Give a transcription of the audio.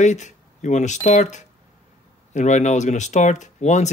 Wait, you want to start, and right now it's going to start. Once